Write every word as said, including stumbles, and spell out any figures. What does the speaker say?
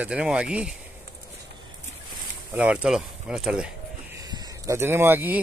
La tenemos aquí. Hola Bartolo, buenas tardes. La tenemos aquí.